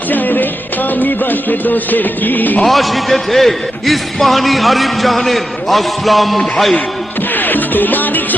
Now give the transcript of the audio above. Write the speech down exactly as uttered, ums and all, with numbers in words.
রে আমি বাসে দোষের কি? আসিতেছে ইস্পাহানি আরিফ জাহানের আসলাম ভাই। তোমার।